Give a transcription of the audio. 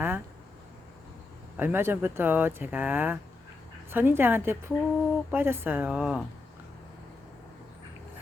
얼마 전부터 제가 선인장한테 푹 빠졌어요.